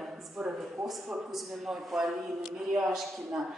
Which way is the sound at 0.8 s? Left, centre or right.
Centre.